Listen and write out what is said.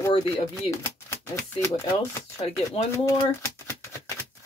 worthy of you. Let's see what else. Try to get one more.